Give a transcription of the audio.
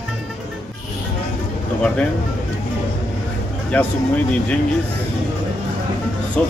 Добар ден. Јас сум Муедин Џенгиз,